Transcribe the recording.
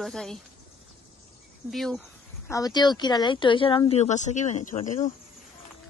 चाहिँ बिउ अब त्यो किराले अलिक टोकेछ र पनि बिउ बस्छ कि भनेर छोडिदिएको।